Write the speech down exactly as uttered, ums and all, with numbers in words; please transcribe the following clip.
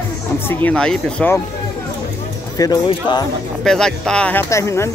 Vamos seguindo aí, pessoal. A feira hoje tá, apesar que tá já terminando.